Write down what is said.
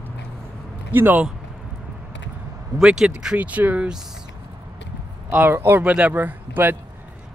You know, wicked creatures or whatever. But